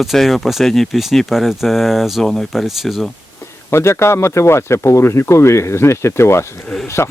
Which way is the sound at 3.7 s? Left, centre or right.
Left.